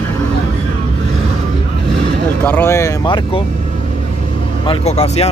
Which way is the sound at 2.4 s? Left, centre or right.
Centre.